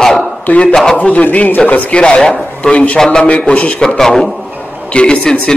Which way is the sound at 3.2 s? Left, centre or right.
Left.